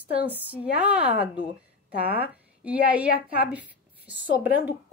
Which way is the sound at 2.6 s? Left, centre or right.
Centre.